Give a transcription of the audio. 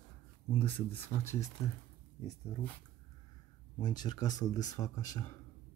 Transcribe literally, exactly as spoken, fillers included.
Unde se desface este, este rupt. Voi încerca să-l desfac așa.